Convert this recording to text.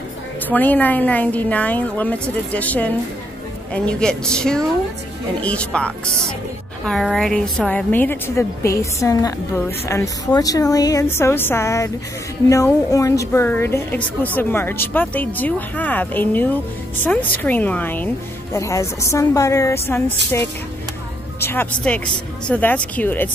$29.99 limited edition, and you get two in each box. Alrighty, so I've made it to the Basen booth. Unfortunately, and so sad, no Orange Bird exclusive merch, but they do have a new sunscreen line that has sun butter, sun stick, chapsticks, so that's cute.